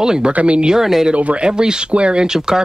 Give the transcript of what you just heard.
Bolingbrook. I mean, urinated over every square inch of carpet.